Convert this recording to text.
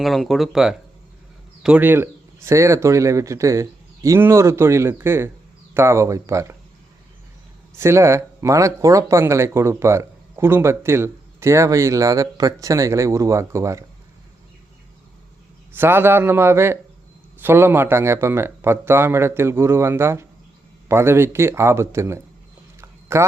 கொடுப்பார். தொழில் செய்கிற தொழிலை விட்டுட்டு இன்னொரு தொழிலுக்கு தாவ வைப்பார். சில மனக்குழப்பங்களை கொடுப்பார். குடும்பத்தில் தேவையில்லாத பிரச்சனைகளை உருவாக்குவார். சாதாரணமாகவே சொல்ல மாட்டாங்க எப்பவுமே, 10ஆம் இடத்தில் குரு வந்தால் பதவிக்கு ஆபத்துன்னு.